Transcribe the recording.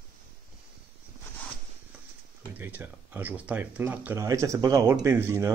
Uite aici ajustai flacăra. Aici se băga ori benzină.